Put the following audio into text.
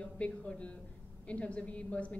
A big hurdle in terms of reimbursement.